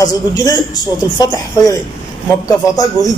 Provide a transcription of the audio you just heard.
Nazil goijjé de Suratul Fatah hoiyére, Mokka fotá gorí.